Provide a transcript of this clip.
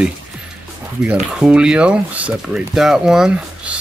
We got Julio, separate that one.